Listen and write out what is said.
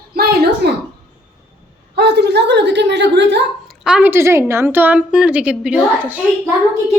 মা এলো মা। আল্লাহ, তুমি লগে লগে ক্যামেরাটা ঘুরে দাও। আমি তো যাই না, আমি তো আপনার দিকে ভিডিও করতেছি। এই লাগলো কি?